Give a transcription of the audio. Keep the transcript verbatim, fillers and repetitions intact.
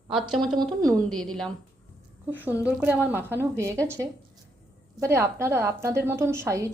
আধ চামচের মতন নুন দিয়ে দিলাম। খুব সুন্দর করে আমার মাখানো হয়ে গেছে। এবারে আপনারা আপনাদের মতন সাইজ।